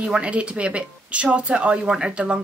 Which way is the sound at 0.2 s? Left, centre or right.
Right.